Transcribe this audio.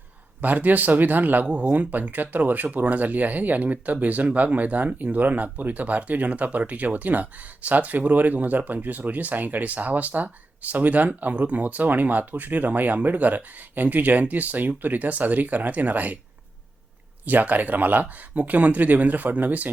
भारतीय संविधान लागू होऊन 75 वर्ष पूर्ण झाली आहे. यानिमित्त बेझनबाग मैदान, इंदोरा, नागपूर इथं भारतीय जनता पार्टीच्या वतीनं 7 फेब्रुवारी 2025 रोजी सायंकाळी 6 वाजता संविधान अमृत महोत्सव आणि मातोश्री रमाई आंबेडकर यांची जयंती संयुक्तरित्या साजरी करण्यात येणार आहे. या कार्यक्रमाला मुख्यमंत्री देवेंद्र फडणवीस.